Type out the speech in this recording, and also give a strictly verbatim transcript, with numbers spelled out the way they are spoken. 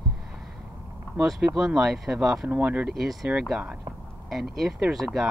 Most people in life have often wondered, is there a God? And if there's a God,